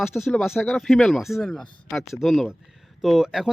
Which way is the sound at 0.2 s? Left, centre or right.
Centre.